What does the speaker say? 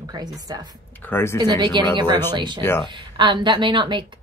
Crazy stuff. Crazy in the beginning of Revelation. Yeah. That may not make